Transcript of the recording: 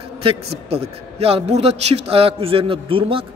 Tek zıpladık. Yani burada çift ayak üzerinde durmak.